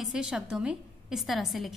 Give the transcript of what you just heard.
इसे शब्दों में इस तरह से लिखें।